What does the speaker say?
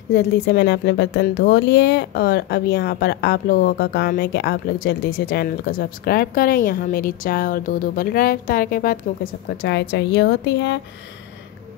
जल्दी से मैंने अपने बर्तन धो लिए और अब यहाँ पर आप लोगों का काम है कि आप लोग जल्दी से चैनल को सब्सक्राइब करें। यहाँ मेरी चाय और दूध उबल रहा है इफ्तार के बाद, क्योंकि सबको चाय चाहिए होती है।